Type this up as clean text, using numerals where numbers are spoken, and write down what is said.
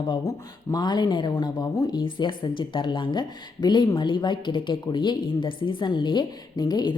உணவாகவும் மாலை நேர உணவாகவும் ஈஸியாக செஞ்சு தரலாங்க. விலை மலிவாய் கிடைக்கக்கூடிய இந்த சீசன்லேயே நீங்கள் இது.